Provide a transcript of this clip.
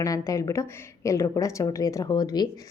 ಅಂತ ಹೇಳ್ಬಿಟ್ಟು ಎಲ್ಲರೂ ಕೂಡ ಚೌಟ್ರಿ ಹತ್ರ ಹೋದ್ವಿ.